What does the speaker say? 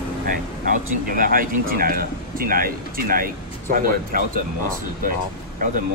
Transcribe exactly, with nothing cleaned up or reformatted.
哎，然后进有没有？它已经进来了，进来进来它的调整模式，对，调整模。